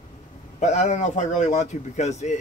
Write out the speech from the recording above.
But I don't know if I really want to because